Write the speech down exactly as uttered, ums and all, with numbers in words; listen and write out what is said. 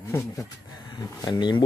Manimbun.